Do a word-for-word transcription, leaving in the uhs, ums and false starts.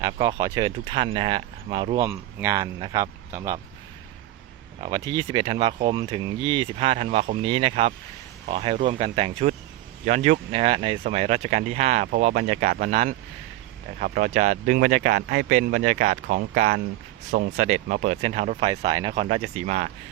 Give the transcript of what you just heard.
ครับก็ขอเชิญทุกท่านนะฮะมาร่วมงานนะครับสำหรับ วันที่ ยี่สิบเอ็ด ธันวาคมถึง ยี่สิบห้า ธันวาคมนี้นะครับ ขอให้ร่วมกันแต่งชุดย้อนยุคนะฮะในสมัยรัชกาลที่ ห้า เพราะว่าบรรยากาศวันนั้น นะครับเราจะดึงบรรยากาศให้เป็นบรรยากาศของการส่งเสด็จมาเปิดเส้นทางรถไฟสายนครราชสีมา